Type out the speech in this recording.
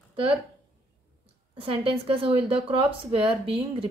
तर सेंटेन्स कसं होईल? The crops were being.